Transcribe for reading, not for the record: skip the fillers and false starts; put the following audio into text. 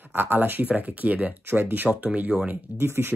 alla cifra che chiede, cioè 18 milioni. Difficilmente.